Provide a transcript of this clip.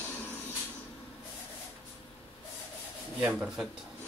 Bien, perfecto.